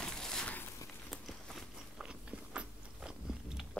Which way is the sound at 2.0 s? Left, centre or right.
Centre.